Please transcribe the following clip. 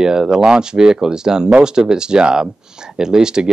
The launch vehicle has done most of its job, at least to get.